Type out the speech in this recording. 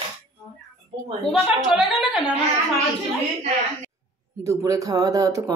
চলে গেলে কেন? দুপুরে খাওয়া দাওয়া তো।